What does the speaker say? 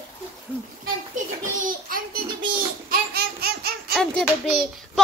M to the B, M to the B, M M M M M to the B.